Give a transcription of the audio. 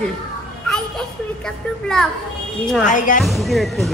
Hi guys, welcome to vlog. Hi guys.